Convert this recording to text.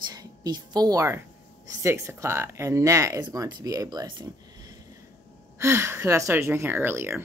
Before 6 o'clock, and that is going to be a blessing because I started drinking earlier.